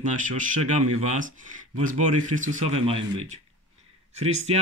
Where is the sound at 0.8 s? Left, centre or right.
Right.